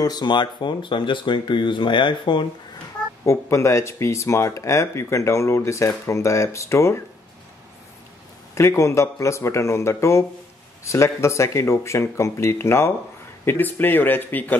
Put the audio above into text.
Your smartphone, so I'm just going to use my iPhone. Open the HP Smart app. You can download this app from the App Store. Click on the plus button on the top. Select the second option, complete now. It display your HP.